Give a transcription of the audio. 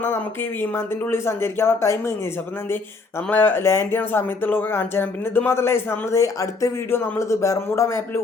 നമുക്ക് ഈ വിമാനത്തിന്റെ ഉള്ളിൽ സഞ്ചരിക്കാനുള്ള ടൈം കഴിഞ്ഞു. അപ്പം എന്ത് നമ്മളെ ലാൻഡ് ചെയ്യുന്ന സമയത്തുള്ളതൊക്കെ കാണിച്ചു തരാം. പിന്നെ ഇത് മാത്രമല്ല, നമ്മളിത് അടുത്ത വീഡിയോ നമ്മളിത് ബെർമൂഡ മാപ്പിൽ.